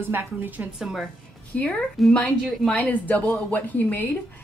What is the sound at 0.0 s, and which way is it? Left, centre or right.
Speech, right.